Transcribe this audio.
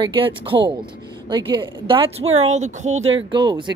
It gets cold. That's where all the cold air goes. It